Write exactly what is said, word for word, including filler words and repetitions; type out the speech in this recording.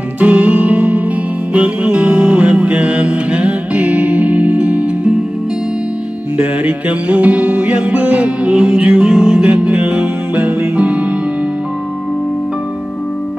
Untuk menguatkan hati dari kamu yang belum juga kembali.